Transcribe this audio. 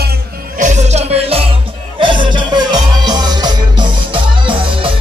Ese chambelán, ese chambelán.